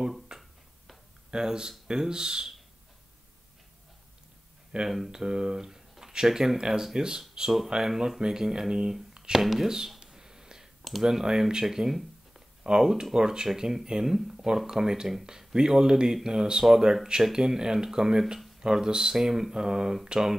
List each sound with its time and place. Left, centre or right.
0.3 s a sound: centre
1.3 s speech: centre
4.8 s speech: centre
10.8 s computer keyboard: centre
11.1 s speech: centre